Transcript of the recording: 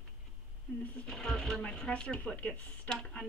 And this is the part where my presser foot gets stuck under.